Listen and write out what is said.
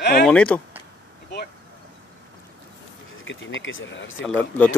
Más bonito. Es que tiene que cerrarse. Lo.